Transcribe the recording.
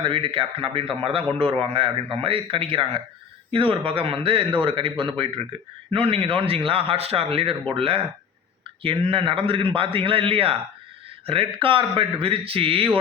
அந்த வீட்டு கேப்டன் அப்படின்ற மாதிரி தான் கொண்டு வருவாங்க அப்படின்ற மாதிரி கணிக்கிறாங்க. இது ஒரு பக்கம் வந்து இந்த ஒரு கணிப்பு வந்து போயிட்டுருக்கு. இன்னொன்று நீங்கள் கவனிச்சிங்களா, hot star leader போர்டில் என்ன நடந்திருக்குன்னு பார்த்தீங்களா இல்லையா? ரெட் கார்பெட் விரித்து.